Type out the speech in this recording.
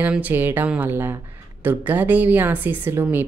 చేయటం వల్ల దుర్గాదేవి ఆశీస్సులు మీ